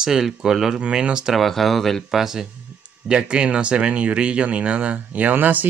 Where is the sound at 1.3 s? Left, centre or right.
Centre.